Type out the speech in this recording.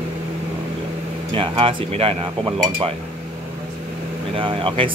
เนี่ย50ไม่ได้นะเพราะมันร้อนไป ไม่ได้เอาแค่